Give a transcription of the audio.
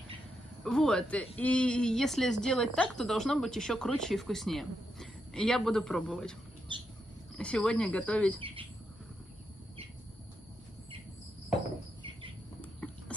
Вот, и если сделать так, то должно быть еще круче и вкуснее. Я буду пробовать сегодня готовить.